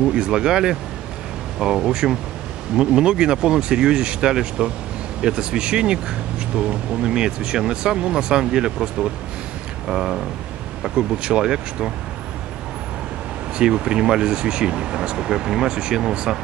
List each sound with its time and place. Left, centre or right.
0.1 s speech: right
9.8 s speech: centre
11.0 s speech: right
13.6 s speech: right